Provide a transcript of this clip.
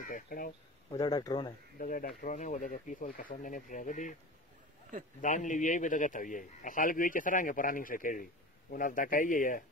کړو. و دا ډاکټرونه. دغه ډاکټرونه و دغه پیسول پسند نه پرېږدي. دان لویی به دغه تویی خلک وی چې څرنګه پرانینګ شکېږي و نس دکای یې.